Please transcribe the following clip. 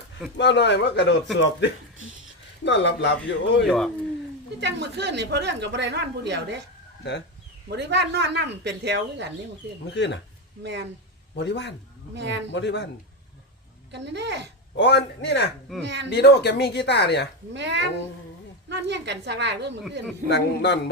มาหน่อยมากระโดดสวบดินอนหลับๆอยู่โอ้ย หยอก คือจังเมื่อคืนนี่พอเรื่องกับบ่ได้นอนผู้เดียวเด้ ฮะ บริวารนอนนํเป็นแถวคือกันนี่เมื่อคืน เมื่อคืนน่ะ แมน บริวาร แมน บริวาร กันแน่ โอ้อันนี่นะ แมน ดีโน่แกมมี่กีตาร์เนี่ย แมนนอนเฮียงกันสักลากเลยเมื่อคืน นั่งนอน